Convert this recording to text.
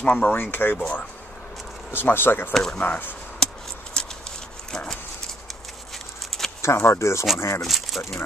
My Marine KaBar. This is my second favorite knife. Kind of hard to do this one-handed, but you know.